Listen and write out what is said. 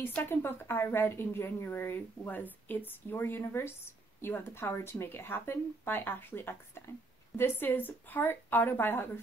The second book I read in January was It's Your Universe, You Have the Power to Make It Happen by Ashley Eckstein. This is part autobiography.